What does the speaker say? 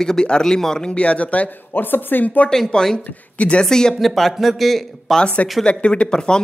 कभी early morning भी आ जाता है। और सबसे इंपॉर्टेंट पॉइंट कि जैसे ही अपने पार्टनर के पास sexual activity perform